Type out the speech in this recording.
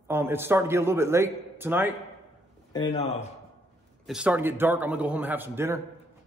It's starting to get a little bit late tonight, and it's starting to get dark. I'm gonna go home and have some dinner.